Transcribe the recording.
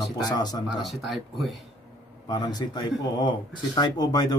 Napusasan ka. Para si Type O eh. Parang si Type O. Oh. Si Type O, by the